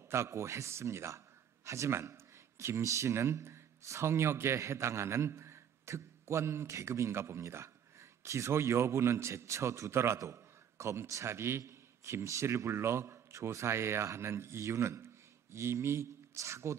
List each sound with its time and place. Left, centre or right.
0.1 s a man's voice: right